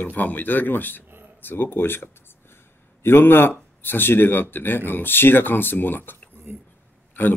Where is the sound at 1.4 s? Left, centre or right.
Left.